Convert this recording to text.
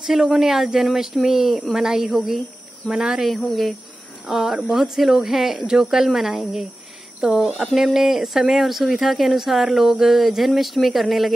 से लोगों ने आज जन्माष्टमी मनाई होगी, मना रहे होंगे, और बहुत से लोग हैं जो कल मनाएंगे। तो अपने अपने समय और सुविधा के अनुसार लोग जन्माष्टमी करने लगे।